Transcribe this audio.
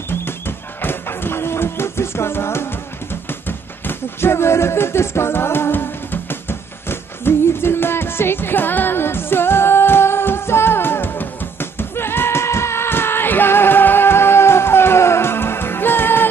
Fara upp í diskana, kemur upp í diskana. Hvítur Mexican og so, so. Fly.